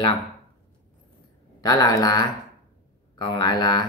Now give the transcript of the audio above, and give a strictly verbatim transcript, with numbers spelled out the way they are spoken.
lăm. Trả lời là còn lại là.